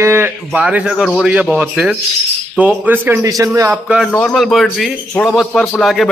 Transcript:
बारिश अगर हो रही है बहुत तेज, तो इस कंडीशन में आपका नॉर्मल बर्ड भी थोड़ा बहुत पर फुला के।